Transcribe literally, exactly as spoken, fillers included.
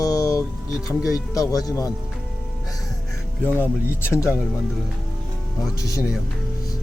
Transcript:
담겨 있다고 하지만 명함을 이천 장을 만들어 주시네요.